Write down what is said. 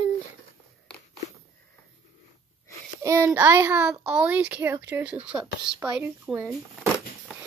And I have all these characters except Spider-Gwen.